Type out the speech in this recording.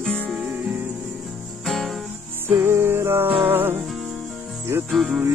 Será que é tudo